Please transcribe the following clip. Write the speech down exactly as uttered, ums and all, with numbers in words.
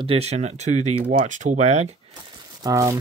Addition to the watch tool bag. Um,